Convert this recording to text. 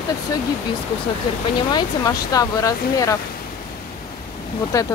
Это все гибискус. Вот теперь понимаете масштабы размеров вот этого.